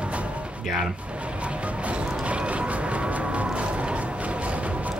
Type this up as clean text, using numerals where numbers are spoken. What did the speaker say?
Got him.